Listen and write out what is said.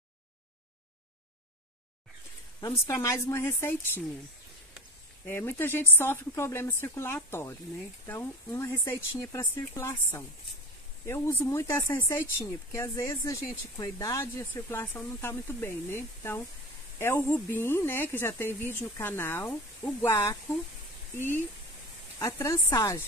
Vamos para mais uma receitinha. Muita gente sofre com problema circulatório, né? Então, uma receitinha para circulação. Eu uso muito essa receitinha, porque às vezes a gente, com a idade, a circulação não tá muito bem, né? Então, é o rubim, né? Que já tem vídeo no canal, o guaco e a trançagem.